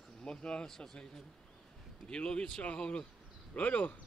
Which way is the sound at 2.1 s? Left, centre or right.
Left.